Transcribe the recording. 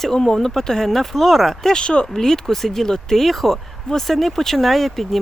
Умовно патогенна флора. Те, що влітку сиділо тихо, восени починає підніматися.